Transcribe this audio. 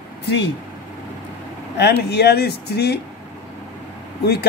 3, and here is 3. We